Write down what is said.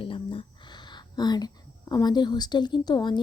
না। আর আমাদের হোস্টেল কিন্তু অনেক।